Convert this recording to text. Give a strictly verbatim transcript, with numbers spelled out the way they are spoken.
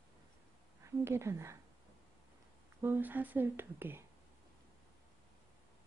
한길 하나, 그리고 사슬 두 개.